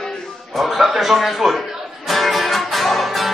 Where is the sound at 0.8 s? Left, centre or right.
Centre.